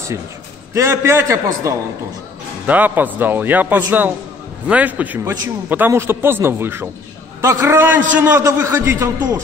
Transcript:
Васильевич. Ты опять опоздал, Антоша? Да, опоздал. Я опоздал. Почему? Знаешь почему? Почему? Потому что поздно вышел. Так раньше надо выходить, Антоша.